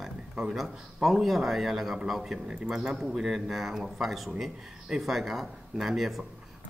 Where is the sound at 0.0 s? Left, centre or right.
Centre.